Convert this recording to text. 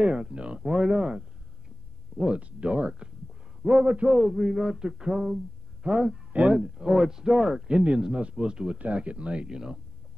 No. Why not? Well, it's dark. Mama told me not to come. Huh? What? Oh, it's dark. Indians not supposed to attack at night, you know.